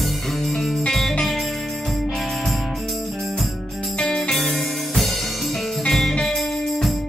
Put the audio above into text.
(no speech)